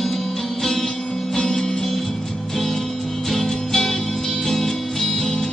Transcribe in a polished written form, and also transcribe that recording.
(no speech)